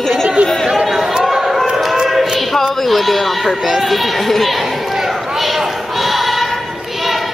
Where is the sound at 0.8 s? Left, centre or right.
Centre.